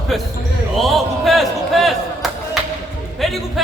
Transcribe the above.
패스. Good pass, good pass. Very good.